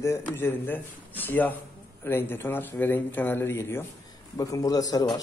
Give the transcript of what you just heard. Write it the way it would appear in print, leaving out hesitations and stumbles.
Üzerinde siyah renkli toner ve renkli tonerleri geliyor. Bakın burada sarı var.